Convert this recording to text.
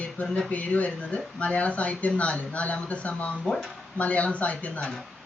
പേപ്പറിന്റെ പേര് വരുന്നത് മലയാള സാഹിത്യം 4. നാലാമത്തെ സെമ്മാകുമ്പോൾ മലയാളം സാഹിത്യം 4.